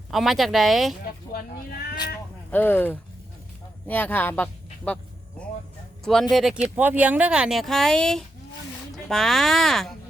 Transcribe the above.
เอามาจากไหน จากสวนนี่ละ เออ เนี่ยค่ะ บัก สวนเศรษฐกิจพอเพียงเด้อค่ะ เนี่ยไข่ ปลา